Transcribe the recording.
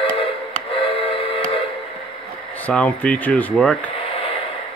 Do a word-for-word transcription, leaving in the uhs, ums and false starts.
Sound features work.